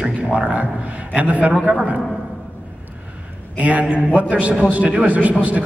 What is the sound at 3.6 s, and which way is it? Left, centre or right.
A man's voice, right.